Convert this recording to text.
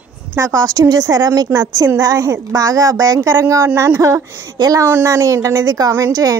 నా కాస్ట్యూమ్ చూసారా, మీకు నచ్చిందా? బాగా భయంకరంగా ఉన్నాను, ఎలా ఉన్నాను ఏంటనేది కామెంట్ చేయండి.